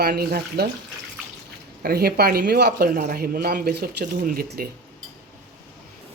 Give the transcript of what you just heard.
पाणी घातलं, कारण हे पाणी मी वापरणार आहे म्हणून आंबे स्वच्छ धुवून घेतले.